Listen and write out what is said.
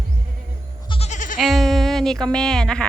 เออ นี่ก็แม่นะคะ